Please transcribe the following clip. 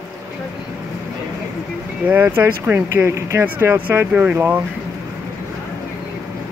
Yeah, it's ice cream cake. You can't stay outside very long.